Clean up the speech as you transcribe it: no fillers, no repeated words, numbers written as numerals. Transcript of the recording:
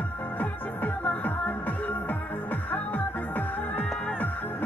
Can't you feel my heart beat fast? I want this to last.